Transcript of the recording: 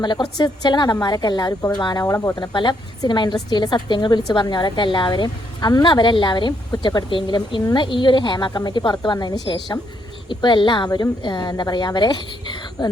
കുറച്ച് ചില നടന്മാരൊക്കെ എല്ലാവരും ഇപ്പോൾ വാനോളം പോത്തുന്നത്. പല സിനിമ ഇൻഡസ്ട്രിയിലെ സത്യങ്ങൾ വിളിച്ചു പറഞ്ഞവരൊക്കെ എല്ലാവരെയും അന്ന് അവരെല്ലാവരെയും കുറ്റപ്പെടുത്തിയെങ്കിലും ഇന്ന് ഈ ഒരു ഹേമ കമ്മിറ്റി പുറത്ത് വന്നതിന് ശേഷം ഇപ്പോൾ എല്ലാവരും എന്താ പറയുക, അവരെ.